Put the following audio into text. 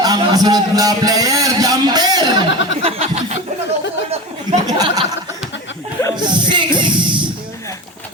Ang kasunod na player, jumper! 6.